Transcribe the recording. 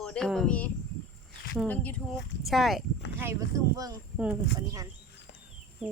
เด้อบ่มี ลง YouTube ใช่ ให้บ่ซุ่มเบิ่ง วันนี้หัน